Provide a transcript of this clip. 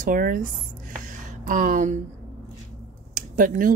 Taurus. But new